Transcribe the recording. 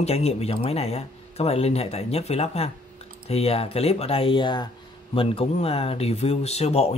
Trải nghiệm về dòng máy này á, các bạn liên hệ tại Nhất Vlog ha. Thì clip ở đây mình cũng review sơ bộ.